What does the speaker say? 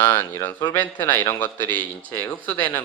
이런 솔벤트나 이런 것들이 인체에 흡수되는.